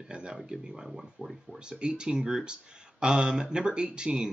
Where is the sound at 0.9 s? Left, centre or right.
Centre.